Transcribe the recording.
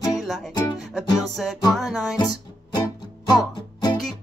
Delight. Bill said on a night. Keep.